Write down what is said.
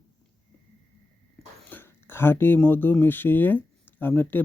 খাঁটি মধু মিশিয়ে আপনার।